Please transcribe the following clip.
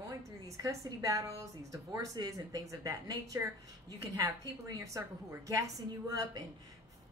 Going through these custody battles, these divorces, and things of that nature. You can have people in your circle who are gassing you up and